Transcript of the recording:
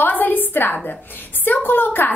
Rosa listrada. Se eu colocar